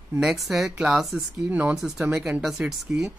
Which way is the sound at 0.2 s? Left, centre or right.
Centre.